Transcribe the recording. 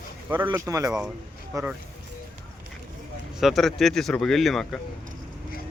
परवडलं का तुम्हाला भाव? परवड. 1733 रुपये गेली माका.